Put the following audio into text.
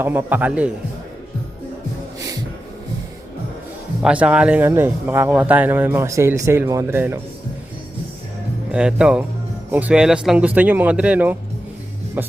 Ako mapakali eh. Baka sakaling ano eh, makakuha tayo ng may mga sale-sale, mga dre, no. Eto, kung swelas lang gusto nyo, mga dre, no. Mas